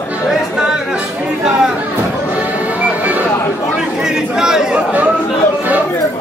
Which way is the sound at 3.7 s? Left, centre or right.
Centre.